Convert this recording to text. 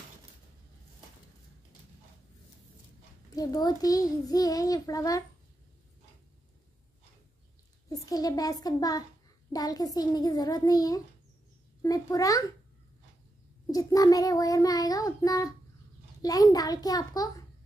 ये बहुत ही इजी है ये फ्लावर। इसके लिए बास्केट डाल के सीखने की ज़रूरत नहीं है। मैं पूरा जितना मेरे वायर में आएगा उतना लाइन डाल के आपको।